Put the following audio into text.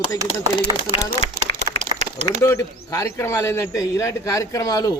కృతజ్ఞతలు తెలియజేస్తున్నాను. రెండోటి కార్యక్రమాలు ఏంటంటే ఇలాంటి కార్యక్రమాలు.